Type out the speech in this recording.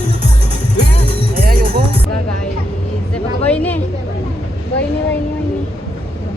वहिनी वहिनी वहिनी वहिनी.